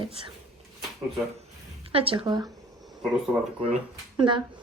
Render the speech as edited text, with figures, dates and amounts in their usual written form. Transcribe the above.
Оце. А чого? Просто вона прикольно. Да.